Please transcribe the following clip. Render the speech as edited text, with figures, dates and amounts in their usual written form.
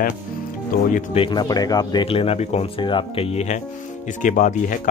तो ये तो देखना पड़ेगा, आप देख लेना भी कौन से आपका ये है। इसके बाद ये है।